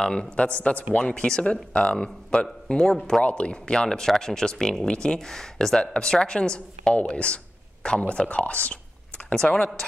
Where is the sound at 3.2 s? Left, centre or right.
Left.